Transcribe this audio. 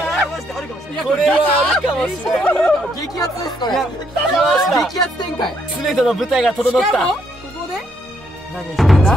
これはあるかもしれない。激アツですこれ。激アツ展開。全ての舞台が整った。ここで何？